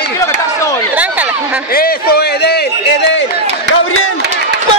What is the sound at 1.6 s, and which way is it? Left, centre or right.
A man's voice, left.